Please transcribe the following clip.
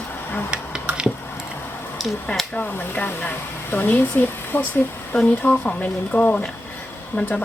C8 ก็เหมือนกันนะตัวนี้ซิปพวกซิปตัวนี้ท่อของเมนินโก้เนี่ย มันจะ